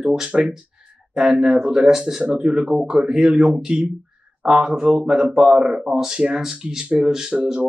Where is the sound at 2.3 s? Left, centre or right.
Right.